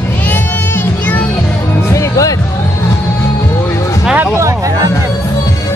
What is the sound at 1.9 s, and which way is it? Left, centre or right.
Music, left.